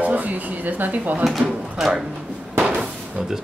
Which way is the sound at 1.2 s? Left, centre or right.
Centre.